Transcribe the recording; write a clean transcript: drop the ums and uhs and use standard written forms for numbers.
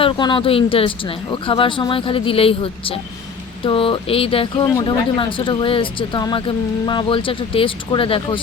ওর কোনো অত ইন্টারেস্ট নেই, ও খাবার সময় খালি দিলেই হচ্ছে। তো এই দেখো মোটামুটি মাংসটা হয়ে এসছে। তো আমাকে মা বলছে একটা টেস্ট করে দেখো।